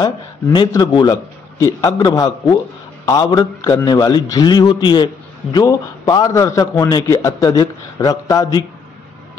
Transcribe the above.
है नेत्र गोलक के अग्रभाग को आवृत करने वाली झिल्ली होती है, जो पारदर्शक होने के अत्यधिक रक्ताधिक्य।